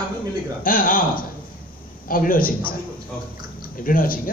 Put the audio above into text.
Milligram. ஆமாம் sir, அப்படின்னு வச்சுக்கோங்க சார். எப்படின்னா வச்சுக்கோங்க.